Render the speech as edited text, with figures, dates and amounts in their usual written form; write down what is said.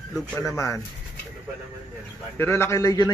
Itlog pa naman. Ano pa naman yan? Pero laki lay dyan.